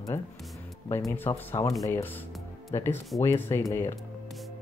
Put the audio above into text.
By means of 7 layers, that is OSI layer.